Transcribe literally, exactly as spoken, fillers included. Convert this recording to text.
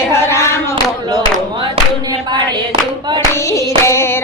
રામ મોકલો મજૂરને પાડે ઝૂંપડી રે.